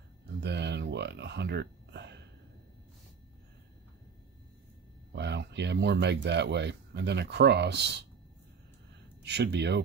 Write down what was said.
And then what, 100? Wow, yeah, more meg that way. And then across should be open.